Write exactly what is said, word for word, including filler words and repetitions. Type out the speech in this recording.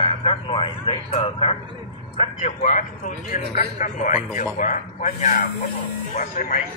Các loại giấy tờ khác. Cắt chìa khóa, chúng tôi chuyên cắt các loại chìa khóa, khóa nhà, khóa tủ, khóa xe máy.